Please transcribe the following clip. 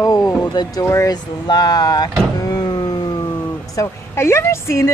Oh, the door is locked. Ooh. So have you ever seen this?